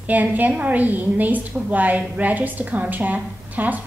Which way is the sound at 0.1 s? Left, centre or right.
Right.